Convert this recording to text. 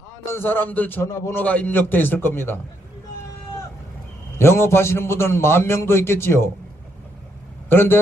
많은 사람들 전화번호가 입력돼 있을 겁니다. 영업하시는 분들은 10,000명도 있겠지요. 그런데.